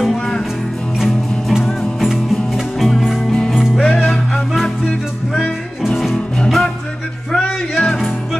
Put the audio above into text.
Wine. Well, I might take a plane, I might take a train, yeah, but